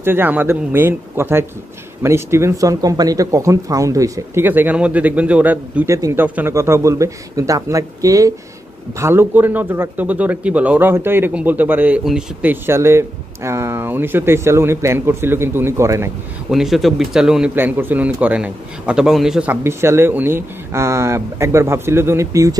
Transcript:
যে আমাদের মেইন কথা কি, মানে স্টিভেনসন কোম্পানিটা কখন ফাউন্ড হয়েছে, ঠিক আছে। এখানের মধ্যে দেখবেন যে ওরা দুইটা তিনটা অপশনের কথা বলবে, কিন্তু আপনাকে ভালো করে নজর রাখতে হবে যে ওরা কী বলে। ওরা হয়তো এরকম বলতে পারে 1923 সালে উনি প্ল্যান করছিল কিন্তু উনি করে নাই, 1924 সালে উনি প্ল্যান করছিল উনি করে নাই, অথবা 1926 সালে উনি একবার ভাবছিল যে উনি পিউ।